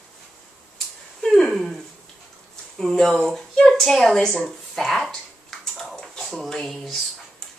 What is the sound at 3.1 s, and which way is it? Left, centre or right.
Speech, centre.